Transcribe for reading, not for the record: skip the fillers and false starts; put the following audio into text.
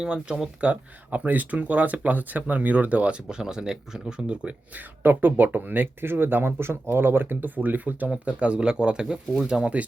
পরিমাণ চমৎকার আপনার স্টোন করা আছে, প্লাস হচ্ছে আপনার মিরর দেওয়া আছে, বসানো আছে নেক পোর্শন খুব সুন্দর করে, top to bottom, নেক থেকে শুরু করে দামান portion all over কিন্তু ফুললি ফুল চমৎকার কাজগুলো করা থাকবে। ফুল জামাতে।